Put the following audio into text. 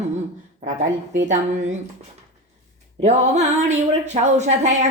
പ്രകൽപ്പിതം. രോമാണി വൃക്ഷൗഷധയ.